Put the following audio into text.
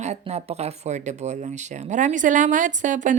At napaka-affordable lang siya. Maraming salamat sa panonood.